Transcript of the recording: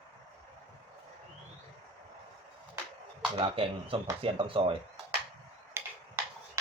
เวลาแกงส้มผักเสี้ยนต้องซอย